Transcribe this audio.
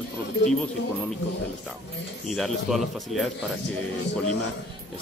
Productivos y económicos del Estado y darles todas las facilidades para que Colima.